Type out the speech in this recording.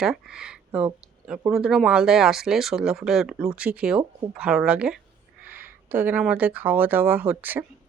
তো কোনোদিনও মালদায় আসলে সজলাপুরের লুচি খেয়েও খুব ভালো লাগে। তো এখানে আমাদের খাওয়া দাওয়া হচ্ছে।